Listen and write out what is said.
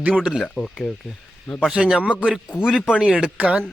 ബുദ്ധിമുട്ടില്ല. ഓക്കെ. പക്ഷെ ഞമ്മക്കൊരു കൂലിപ്പണി എടുക്കാൻ.